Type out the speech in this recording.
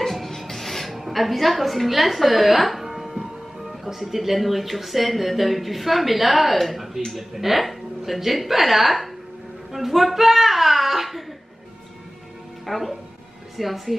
Ah bizarre quand c'est une glace, hein? Quand c'était de la nourriture saine, t'avais plus faim, mais là, hein? Ça te gêne pas là? On le voit pas. Ah bon? C'est un C.